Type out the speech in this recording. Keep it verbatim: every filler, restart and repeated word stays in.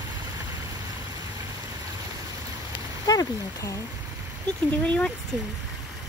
That'll be okay. He can do what he wants to.